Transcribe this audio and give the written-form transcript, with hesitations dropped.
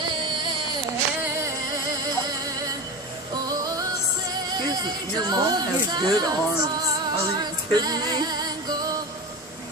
Your mom has good arms. Are you kidding me?